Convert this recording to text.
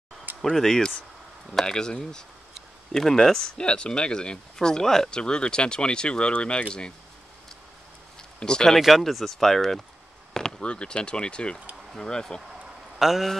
What are these? Magazines. Even this? Yeah, it's a magazine. For what? It's a Ruger 10/22 rotary magazine. What kind of gun does this fire in? A Ruger 10/22, a rifle.